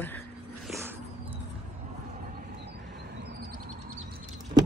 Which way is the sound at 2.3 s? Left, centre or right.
Right.